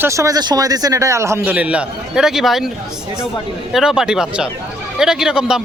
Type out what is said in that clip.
সময় যে সময় দিচ্ছেন এটাই আলহামদুলিল্লাহ। এটা কি ভাই? এটাও পাটি বাচ্চা। এটা কিরকম দাম?